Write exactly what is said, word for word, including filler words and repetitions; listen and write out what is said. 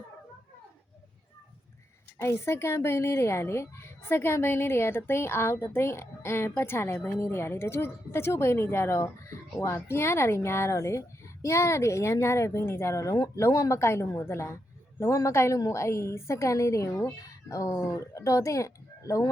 အဲ့စက္ကန့်ဘိန်းလေးတွေကလေစက္ကန့်ဘိန်းလေးတွေကတသိန်းအောက်တသိန်းအဲပတ်ချလဲဘိန်းလေးတွေကလေတချို့တချို့ဘိန်းတွေကြတော့ဟိုဟာပြင်ရတာတွေများတော့လေပြင်ရတာတွေအရမ်းများတဲ့ဘိန်းတွေကြတော့လုံးလုံးဝမကိုက်လို့မို့သလားလုံးဝမကိုက်လို့မို့အဲ့စက္ကန့်လေးတွေကိုဟိုအတော်တင်လုံးဝ။